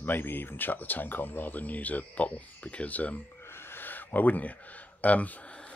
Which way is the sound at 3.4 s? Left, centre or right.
Left.